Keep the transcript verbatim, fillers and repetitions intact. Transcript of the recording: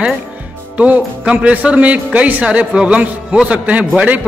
है तो कंप्रेसर में कई सारे प्रॉब्लम्स हो सकते हैं, बड़े।